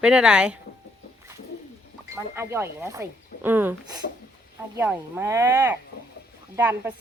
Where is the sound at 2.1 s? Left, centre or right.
Centre.